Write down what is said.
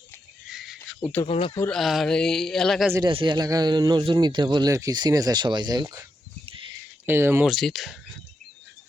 উত্তর কমলাপুর। আর এই এলাকা যেটা আছে, এলাকা নজরুল মিদ্যা বললে আর কি চিনে যায় সবাই। যাই হোক, এই মসজিদ।